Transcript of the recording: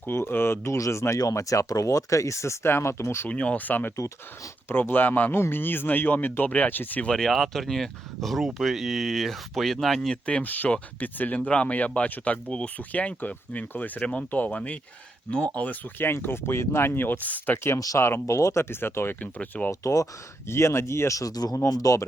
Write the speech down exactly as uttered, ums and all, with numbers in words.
Е, Дуже знайома ця проводка і система, тому що у нього саме тут проблема. Ну, мені знайомі добрячі ці варіаторні групи, і в поєднанні тим, що під циліндрами я бачу, так було сухенько, він колись ремонтований. Ну, але сухенько в поєднанні от з таким шаром болота після того, як він працював, то є надія, що з двигуном добре.